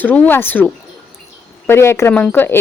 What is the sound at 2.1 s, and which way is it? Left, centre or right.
Speech, centre.